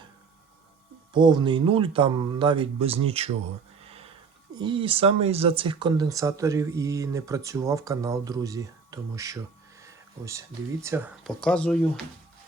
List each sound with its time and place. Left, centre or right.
1.1 s speech: centre
3.8 s a sound: centre
4.5 s speech: centre